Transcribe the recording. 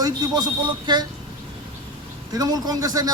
শহীদ দিবস উপলক্ষে তৃণমূল কংগ্রেসের।